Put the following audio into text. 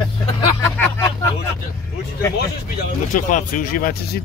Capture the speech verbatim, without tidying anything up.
Určite, určite môžeš byť, ale... No čo chlapci, užívate si?